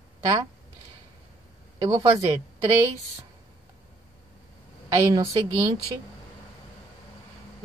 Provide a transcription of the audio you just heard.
Tá? Eu vou fazer 3, aí no seguinte.